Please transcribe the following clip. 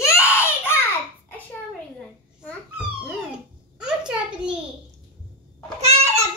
Yay! Got a strawberry one. Huh? Strawberry.